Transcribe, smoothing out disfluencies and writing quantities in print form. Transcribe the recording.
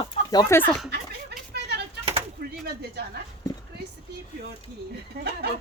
옆에서. 혓바닥을 조금 굴리면 되지 않아? Crispy beauty.